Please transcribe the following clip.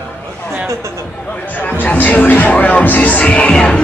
Yeah. Trapped in two different realms, you see.